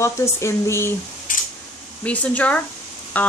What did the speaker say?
Bought this in the mason jar.